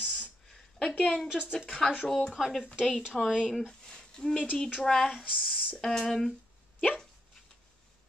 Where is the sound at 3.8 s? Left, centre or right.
Centre.